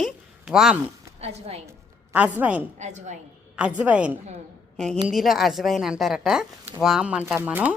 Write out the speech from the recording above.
వామ్. అజ్వైన్. అజ్వైన్. అజ్వైన్. అజ్వైన్. హిందీలో అజ్వైన్ అంటారట, వామ్ అంటాం మనం.